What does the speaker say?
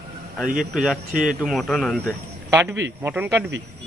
আজকে একটু যাচ্ছি একটু মটন আনতে। কাটবি মটন কাটবি?